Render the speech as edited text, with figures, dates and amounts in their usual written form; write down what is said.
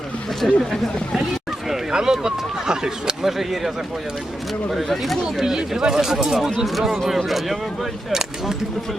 А ну, Межигір'я заходять. Іголки є, давайте таку воду зробимо.